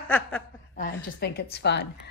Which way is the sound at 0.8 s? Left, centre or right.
Left.